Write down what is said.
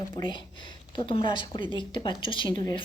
উপরে। তো তোমরা আশা করি দেখতে পাচ্ছ সিঁদুরের।